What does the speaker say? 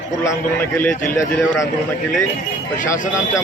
नागपूरला आंदोलनं केले, जिल्ह्या जिल्ह्यावर आंदोलनं केले, पण शासन आमच्या.